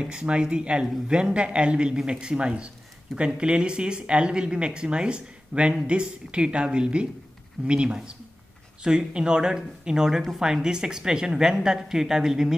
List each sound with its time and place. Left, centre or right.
0.0 s a woman's voice: centre